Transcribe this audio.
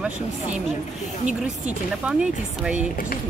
Вашим семьям. Не грустите, наполняйте свои жизни.